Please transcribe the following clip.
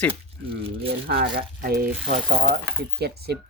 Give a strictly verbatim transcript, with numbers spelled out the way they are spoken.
สิบ อืมเรียนห้าไอ้พศสิบเจ็ดสิบ